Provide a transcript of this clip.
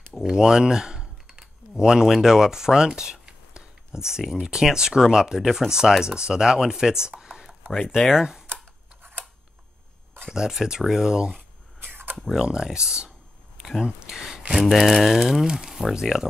One window up front. Let's see, and you can't screw them up. They're different sizes. So that one fits right there. So that fits real, real nice. Okay, and then where's the other